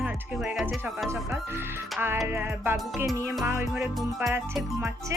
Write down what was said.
আজকে হয়ে গেছে সকাল সকাল। আর বাবুকে নিয়ে মা ওই ঘরে ঘুম পাড়াচ্ছে, ঘুমাচ্ছে।